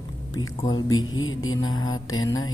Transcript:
Fi qalbihi dina hatena.